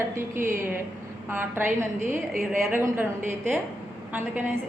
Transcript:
30కి train ఉంది ఎర్రగుంట్ల నుండి అయితే. అందుకనేసి.